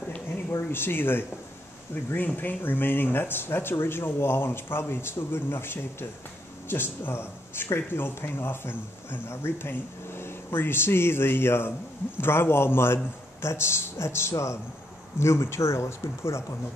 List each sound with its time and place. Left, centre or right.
0.5 s a man's voice: left